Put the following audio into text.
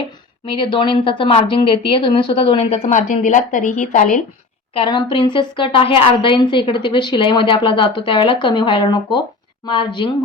मी ते 2 इंचाचं मार्जिन देते आहे. तुम्ही सुद्धा 2 इंचाचं मार्जिन दिलात तरीही चालेल, कारण प्रिन्सेस कट आहे, अर्धा इंच इकडे तिकडे शिलाईमध्ये आपला जातो, त्यावेळेला कमी व्हायला नको मार्जिन.